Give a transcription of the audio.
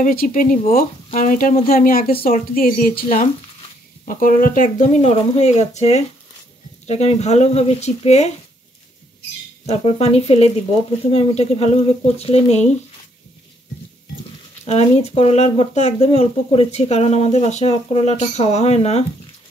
চিপে নিব, কারণ এটার মধ্যে আমি আগে সল্ট দিয়ে দিয়েছিলাম। আর করলাটা একদমই নরম হয়ে গেছে। এটাকে আমি ভালোভাবে চিপে তারপর পানি ফেলে দিব। প্রথমে আমি এটাকে ভালোভাবে কচলে নেই। আর আমি করলার ভর্তা একদমই অল্প করেছি, কারণ আমাদের বাসায় করলাটা খাওয়া হয় না।